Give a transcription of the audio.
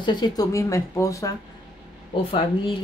Sé si es tu misma esposa o familia.